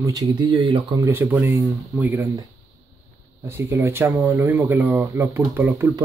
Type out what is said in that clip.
Muy chiquitillos y los congrios se ponen muy grandes. Así que los echamos lo mismo que los pulpos. Los pulpos